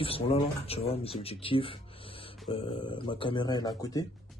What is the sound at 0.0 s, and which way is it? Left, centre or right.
Speech, left.